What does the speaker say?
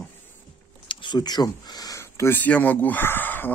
Суть в чем? То есть я могу.